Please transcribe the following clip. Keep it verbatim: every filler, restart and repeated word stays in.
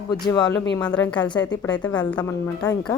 బుజ్జి వాళ్ళు మేమందరం కలిసి అయితే ఇప్పుడైతే వెళ్తాం అనమాట. ఇంకా.